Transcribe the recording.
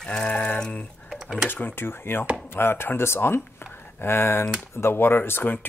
And I'm just going to, turn this on, and the water is going to